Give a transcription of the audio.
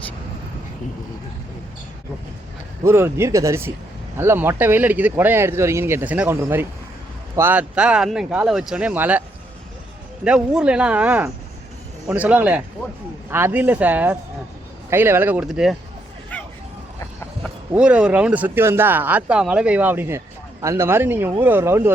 இவர் ஒரு தீர்க்க தரிசி. நல்லா மொட்டை வெயில் அடிக்குது, கொடையா எடுத்துகிட்டு வரீங்கன்னு கேட்டேன், சின்ன கவுண்டர் மாதிரி. பார்த்தா அண்ணன் காலை வச்சோடனே மழை. இந்த ஊர்லலாம் ஒன்று சொல்லுவாங்களே, அது இல்லை சார், கையில் விளக்க கொடுத்துட்டு ஊரை ஒரு ரவுண்டு சுற்றி வந்தா ஆத்தா மழை பெய்வா அப்படின்னு. அந்த மாதிரி நீங்கள் ஊரை ஒரு ரவுண்டு.